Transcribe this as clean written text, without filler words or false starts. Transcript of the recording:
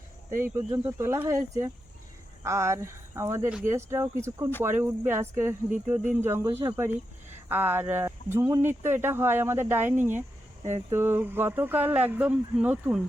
তো এই পর্যন্ত তোলা হয়েছে। আর আমাদের গেস্টরাও কিছুক্ষণ পরে উঠবে, আজকে দ্বিতীয় দিন জঙ্গল সাফারি। আর ঝুমুর নৃত্য এটা হয় আমাদের ডাইনিংয়ে। তো গতকাল একদম নতুন।